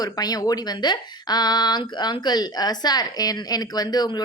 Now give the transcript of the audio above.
ஒரு பையன் ஓடி வந்து, அங்கிள், சார், எனக்கு வந்து உங்களோட.